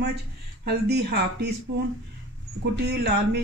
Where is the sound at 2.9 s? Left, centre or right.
Right.